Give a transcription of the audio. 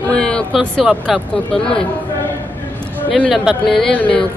Mwen panse w ap kab konprann mwen. Menm lè m pa t mennen l, men.